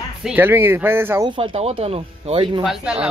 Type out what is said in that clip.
Sí. Kelvin, y después de esa U falta otra, ¿no? Hoy no. Falta la